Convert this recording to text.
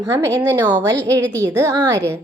എന്ന നോവൽ എഴുതിയത് ആര്?